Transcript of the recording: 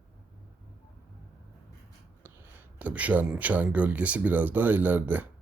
Tabii şu an uçağın gölgesi biraz daha ileride.